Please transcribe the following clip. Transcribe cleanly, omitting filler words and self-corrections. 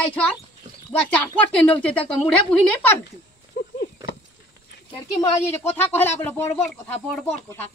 ଛୁଆ ବୁଆ ଚାରପଟ କେ ନଉଛେ, ଦେଖ ତ, ମୁଢ଼େ ବୁହି ନାଇଁ ପାରୁଛୁ। କେଡ଼କି ମା, ଇଏ କଥା କହେଲା ବେଲେ ବଡ଼ ବଡ଼ କଥା, ବଡ଼ ବଡ଼ କଥା।